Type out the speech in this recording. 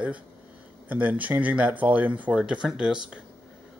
And then changing that volume for a different disk.